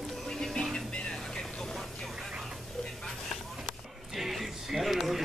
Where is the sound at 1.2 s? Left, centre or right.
Centre.